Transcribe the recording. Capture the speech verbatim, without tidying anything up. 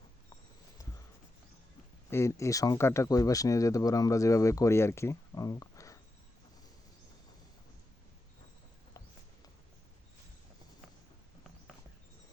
এই এই সংখ্যাটা ওই পাশে নিয়ে যেতে পারো, আমরা যেভাবে করি আর কি।